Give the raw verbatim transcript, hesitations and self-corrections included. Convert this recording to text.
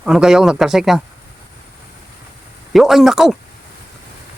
Ano kayo, nagtalsik na? Yo, ay nakaw!